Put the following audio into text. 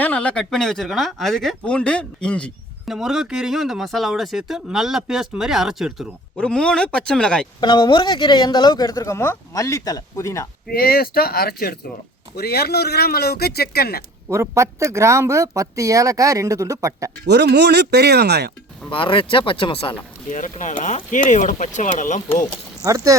நல்லா கட் பண்ணி வச்சிருக்கணும். அதுக்கு பூண்டு, இஞ்சி, இந்த முருங்கைக்கீரையும் இந்த மசாலாவோட சேர்த்து நல்லா பேஸ்ட் மாதிரி அரைச்சி எடுத்துருவோம். ஒரு 3 பச்சை மிளகாய். இப்போ நம்ம முருங்கைக்கீரை எந்த அளவுக்கு எடுத்துருக்கோமோ மல்லித்தலை, புதினா பேஸ்ட்டாக அரைச்சி எடுத்துருவோம். ஒரு 200 கிராம் அளவுக்கு செக்கெண்ணெய், ஒரு 10 கிராம்பு, 10 ஏலக்காய், 2 துண்டு பட்டை, ஒரு 3 பெரிய வெங்காயம். நம்ம அரைச்ச பச்சை மசாலா இப்படி இறக்குனாதான் கீரையோட பச்சை வாடெல்லாம் போகும். அடுத்து.